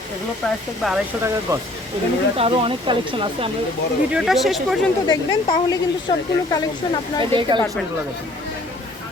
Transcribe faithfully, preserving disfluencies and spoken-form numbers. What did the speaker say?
এগুলো প্রাইস থাকবে আড়াইশো টাকা গজ। এখানে কিন্তু আরো অনেক কালেকশন আছে, আমরা ভিডিওটা শেষ পর্যন্ত দেখবেন, তাহলে কিন্তু সবগুলো কালেকশন আপনারা এই যে দেখতে পারবেন। কালেকশনগুলো দেখেন।